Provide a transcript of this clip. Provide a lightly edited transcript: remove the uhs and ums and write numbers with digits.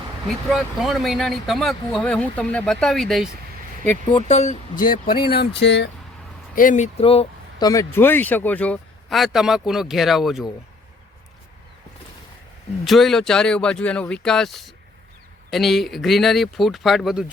મિત્રો, આ 3 મહિનાની તમાકુ હવે હું તમને બતાવી દઈશ. એ ટોટલ જે પરિણામ છે એ મિત્રો તમે જોઈ શકો છો. આ તમાકુનો ઘેરાવો જુઓ, જોઈ લો ચારેય બાજુ એનો વિકાસ, એની ગ્રીનરી, ફૂટફાટ બધું.